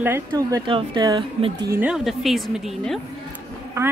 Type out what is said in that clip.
Little bit of the Medina, of the Fez Medina.